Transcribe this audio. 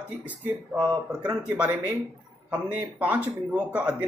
कि इसके प्रकरण के बारे में हमने 5 बिंदुओं का अध्ययन।